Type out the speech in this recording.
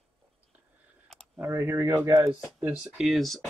All right, here we go, guys. This is